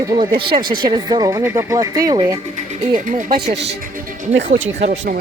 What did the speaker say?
Було дешевше через дорогу. Вони доплатили. І ми, бачиш, в них дуже хороший номер.